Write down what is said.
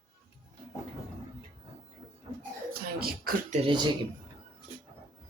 Sanki 40 derece gibi.